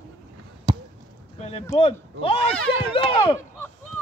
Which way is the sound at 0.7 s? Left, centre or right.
Centre.